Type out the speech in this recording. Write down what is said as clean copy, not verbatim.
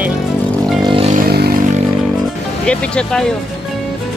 Sige, picture tayo.